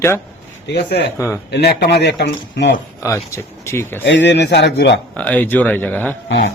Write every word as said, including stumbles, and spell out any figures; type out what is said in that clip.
এটা ঠিক আছে। হ্যাঁ। এনে একটা মাদি একটা নর। আচ্ছা, ঠিক আছে। এই যে এনেছে আরেক জোড়া। এই জোড়াই জায়গা, হ্যাঁ। হ্যাঁ।